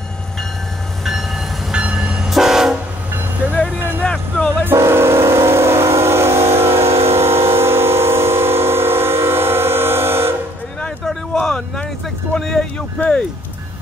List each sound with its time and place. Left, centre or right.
1.0 s train: centre
4.0 s vehicle: centre
4.6 s train: right
11.3 s a sound: centre
12.4 s vehicle: centre